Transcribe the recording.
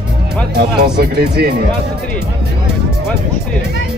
Одно загляденье. 23, 24.